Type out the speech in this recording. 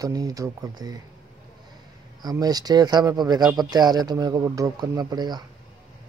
तो नहीं ड्रॉप करते। अब मैं स्टे था, मेरे पास बेकार पत्ते आ रहे हैं तो मेरे को ड्रॉप करना पड़ेगा।